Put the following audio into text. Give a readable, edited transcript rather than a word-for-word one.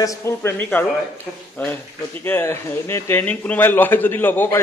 Successful প্ৰেমিক আৰু। গতিকে এনেই ট্ৰেইনিং কোনোবাই লয় যদি ল'ব পাৰিব।